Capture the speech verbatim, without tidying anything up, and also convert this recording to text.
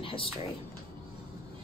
History.